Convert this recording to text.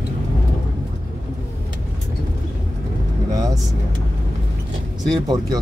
Gracias. Sí, porque, o